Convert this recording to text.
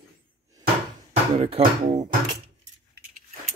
Got a couple.